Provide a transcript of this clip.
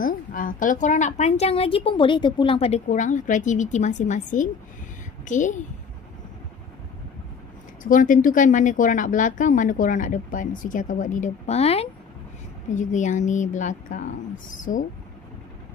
Ha, kalau korang nak panjang lagi pun boleh, terpulang pada korang lah, kreativiti masing-masing. Okay. So korang tentukan mana korang nak belakang, mana korang nak depan. So kita akan buat di depan dan juga yang ni belakang. So.